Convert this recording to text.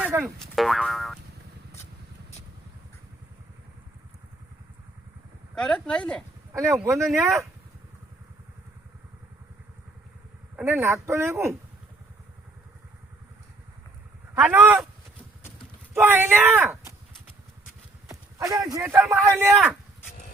કરે જ નહીં લે. અને ઉભો તો ન્યા અને નાખતો નહીં કોણ. હાલો, તો અહીં લ્યા. અરે, ખેતરમાં આવ્યો લ્યા.